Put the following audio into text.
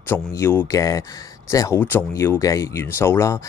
重要嘅，即係好重要嘅元素啦。